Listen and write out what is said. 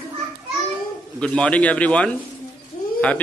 Good morning everyone. Happy.